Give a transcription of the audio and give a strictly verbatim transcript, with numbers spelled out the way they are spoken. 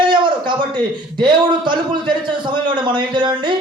ఎవరు? కాబట్టి దేవుడు తలుపులు తెరిచిన సమయంలోనే మనం ఏం చేయాలండి?